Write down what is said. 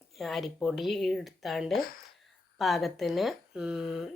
അരിപ്പൊടി എടുത്താണ്ട് പാകത്തിന്.